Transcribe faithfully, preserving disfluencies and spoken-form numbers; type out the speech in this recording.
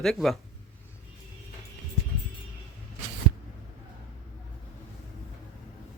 দেখবা?